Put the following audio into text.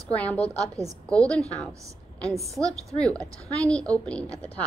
Scrambled up his golden house and slipped through a tiny opening at the top.